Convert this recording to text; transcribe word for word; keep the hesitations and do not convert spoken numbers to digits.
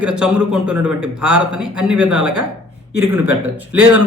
చమురు కొంటున్నటువంటి భారత్ని అన్ని విధాలుగా ఇరుకును పెట్టచ్చు. లేదను.